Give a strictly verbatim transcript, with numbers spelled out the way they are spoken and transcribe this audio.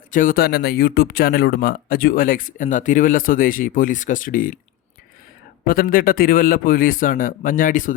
ചെകുത്താൻ എന്ന YouTube channel ഉടമ അജു അലക്സ് എന്ന തിരുവല്ല സ്വദേശി പോലീസ് കസ്റ്റഡിയിൽ. പത്തനംതിട്ട തിരുവല്ല പോലീസാണ് മഞ്ഞാടി സ്വദേശി.